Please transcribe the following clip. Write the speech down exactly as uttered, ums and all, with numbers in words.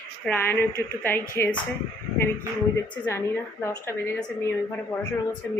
রায়ানও একটু একটু তাই খেয়েছে। এখানে কী বই দেখছে জানি না। দশটা বেজে গেছে, মেয়ে ওই ঘরে পড়াশোনা করছে।